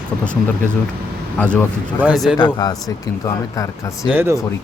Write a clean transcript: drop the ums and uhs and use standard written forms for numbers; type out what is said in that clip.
কত সুন্দর খেজুর, আজোয়া খেজুর। কাছে টাকা আছে, কিন্তু আমি তার কাছে।